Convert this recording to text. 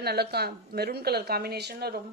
நல்லா maroon colour காம்பினேஷன்ல ரொம்ப.